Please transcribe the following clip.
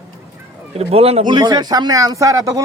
বলেন আপনি। পুলিশের সামনে আনসার এতগুলো।